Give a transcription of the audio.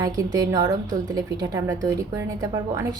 কিন্তু এই নরম তুলতুলে পিঠাটা আমরা তৈরি করে নিতে পারবো। অনেক।